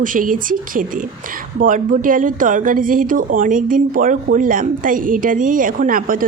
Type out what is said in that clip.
বসে গেছি খেতে। বটবটি আলুর তরকারি যেহেতু অনেক দিন পর করলাম, তাই এটা দিয়েই এখন আপাতত।